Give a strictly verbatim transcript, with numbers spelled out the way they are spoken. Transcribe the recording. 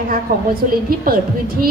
นะคะของคนสุรินทร์ที่เปิดพื้นที่